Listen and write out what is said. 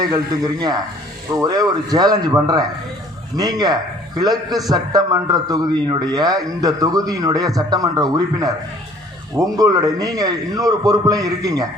கழட்டுங்கிறீங்க. இப்போ ஒரே ஒரு சேலஞ்சு பண்ணுறேன். நீங்கள் கிழக்கு சட்டமன்ற தொகுதியினுடைய இந்த தொகுதியினுடைய சட்டமன்ற உறுப்பினர், உங்களுடைய நீங்கள் இன்னொரு பொறுப்புலையும் இருக்கீங்க.